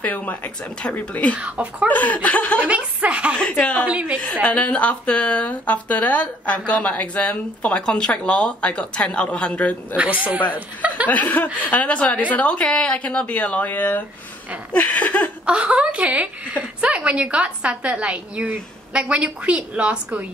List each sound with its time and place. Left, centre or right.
0.0 s speech: left
1.3 s a woman's voice: centre
1.9 s speech: left
2.7 s a woman's voice: centre
3.3 s a woman's voice: centre
3.8 s a woman's voice: centre
4.2 s a woman's voice: centre
9.9 s a woman's voice: centre
11.1 s a woman's voice: left
15.4 s a woman's voice: centre